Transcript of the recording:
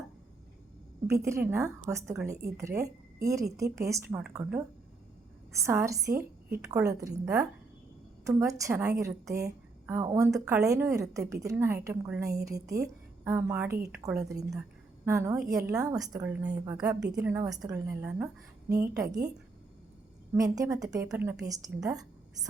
ಬಿದಿರಿನ ವಸ್ತುಗಳು ಇದ್ದರೆ ಈ ರೀತಿ ಪೇಸ್ಟ್ ಮಾಡಿಕೊಂಡು ಸಾರಿಸಿ ಇಟ್ಕೊಳ್ಳೋದ್ರಿಂದ ತುಂಬ ಚೆನ್ನಾಗಿರುತ್ತೆ. ಒಂದು ಕಳೆನೂ ಇರುತ್ತೆ ಬಿದಿರಿನ ಐಟಮ್ಗಳನ್ನ ಈ ರೀತಿ ಮಾಡಿ ಇಟ್ಕೊಳ್ಳೋದ್ರಿಂದ. ನಾನು ಎಲ್ಲ ವಸ್ತುಗಳನ್ನ ಇವಾಗ ಬಿದಿರಿನ ವಸ್ತುಗಳನ್ನೆಲ್ಲನೂ ನೀಟಾಗಿ ಮೆಂತ್ಯ ಮತ್ತು ಪೇಪರ್ನ ಪೇಸ್ಟಿಂದ.